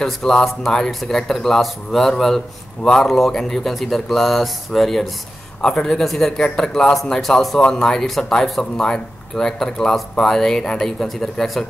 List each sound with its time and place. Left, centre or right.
0.0 s a man's voice: centre